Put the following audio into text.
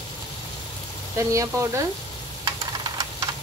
धनिया पाउडर।